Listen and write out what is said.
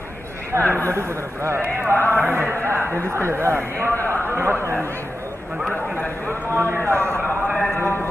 మటుకు పోతారు. నేను తీసుకెళ్ళేదా?